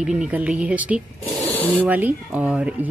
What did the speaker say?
भी निकल रही है स्टिक न्यू वाली। और।